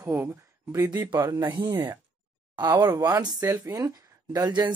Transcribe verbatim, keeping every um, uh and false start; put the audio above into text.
भोग वृद्धि पर नहीं है। Our wants self indulgence.